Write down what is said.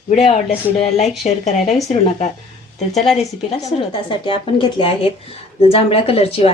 Video आवडल्यास व्हिडिओला like, share करायला विसरू नका. तर चला रेसिपीला सुरुवातीसाठी आपण घेतले आहेत जांभळ्या कलरची.